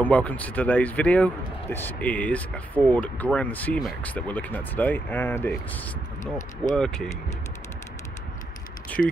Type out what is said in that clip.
And welcome to today's video. This is a Ford Grand C-Max that we're looking at today, and it's not working. Two